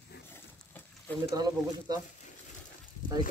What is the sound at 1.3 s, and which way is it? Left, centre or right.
Speech, right.